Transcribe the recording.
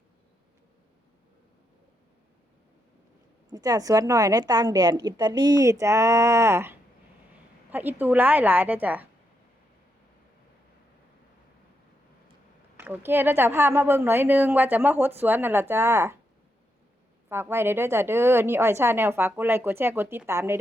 นี่จ้า สวนน้อยในต่างแดนอิตาลีจ้า ผักอีตู่หลายหลายเด้อจ้า โอเค แล้วจ้า พามาเบิ่งหน่อยหนึ่งว่าจะมาหดสวนนั่นล่ะจ้า ฝากไว้เด้อจ้าเด้อ นี่อ้อยชาแนล ฝากกดไลค์กดแชร์กดติดตามเด้อ